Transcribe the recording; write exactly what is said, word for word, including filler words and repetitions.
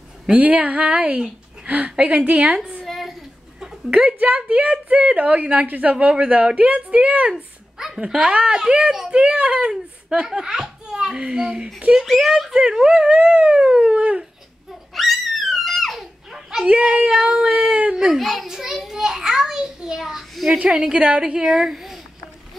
Yeah, hi. Are you gonna dance? Good job dancing. Oh, you knocked yourself over though. Dance, dance. Ah, dance, dance. Keep dancing. Woohoo! Yay, Ellen. I'm trying to get out of here. You're trying to get out of here?